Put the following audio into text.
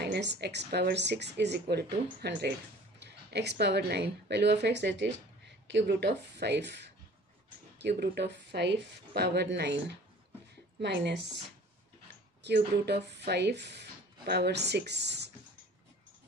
Minus x power 6 is equal to 100. X power 9, value of x, that is cube root of 5, cube root of 5 power 9 minus cube root of 5 power 6.